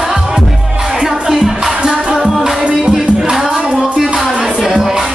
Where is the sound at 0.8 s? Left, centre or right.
Centre.